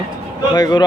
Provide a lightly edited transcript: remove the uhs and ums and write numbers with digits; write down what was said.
ভাই গরু।